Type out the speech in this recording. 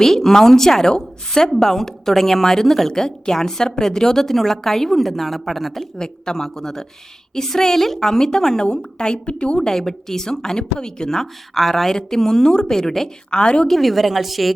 മൗൺജാരോ, സെപ്ബൗണ്ട് തുടങ്ങിയ മരുന്നുകൾക്ക് ക്യാൻസർ പ്രതിരോധത്തിനുള്ള കഴിവുണ്ടെന്നാണ് പഠനത്തിൽ വ്യക്തമാക്കുന്നത്. ഇസ്രയേലിൽ അമിതവണ്ണവും ടൈപ്പ് 2 ഡയബറ്റീസും അനുഭവിക്കുന്ന 6300 പേരുടെ ആരോഗ്യ വിവരങ്ങൾ.